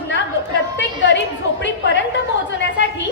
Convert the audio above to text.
प्रत्येक गरीब झोपडीपर्यंत पोहोचवण्यासाठी.